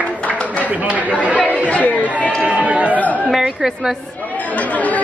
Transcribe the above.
Cheers. Merry Christmas.